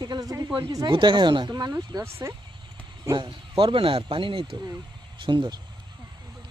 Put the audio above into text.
গুতে খাইও না। মানুষ ধরছে। না, পড়বে না, আর পানি নেই তো। সুন্দর।